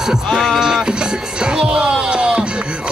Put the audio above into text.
아. 우와.